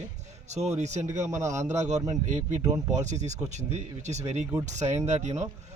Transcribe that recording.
So రీసెంట్గా మన Andhra government AP drone policy తీసుకొచ్చింది, which is very good sign that.